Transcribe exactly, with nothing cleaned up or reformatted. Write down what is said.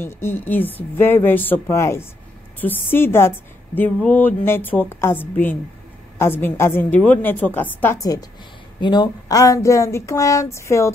He is very, very surprised to see that the road network has been, has been, as in the road network has started, you know, and uh, the client felt.